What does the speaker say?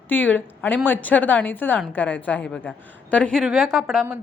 तीळ आणि मच्छरदाणीचं दान करायचं आहे बघा. तर हिरव्या कापडामध्ये.